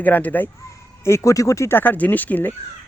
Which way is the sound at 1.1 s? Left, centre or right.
Left.